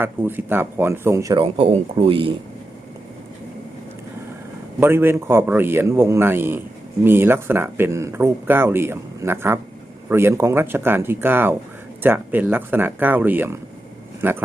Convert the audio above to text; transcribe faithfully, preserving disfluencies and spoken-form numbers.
ชภูสิตาภรณ์ทรงฉลองพระองค์คลุย บริเวณขอบเหรียญวงในมีลักษณะเป็นรูปเก้าเหลี่ยมนะครับ เหรียญของรัชกาลที่ เก้า จะเป็นลักษณะเก้าเหลี่ยม นะครับ